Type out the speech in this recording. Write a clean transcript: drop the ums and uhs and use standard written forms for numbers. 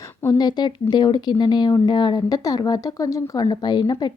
ముందైతే దేవుడు కిందనే ఉండేవాడంట, తర్వాత కొంచెం కొండపైన.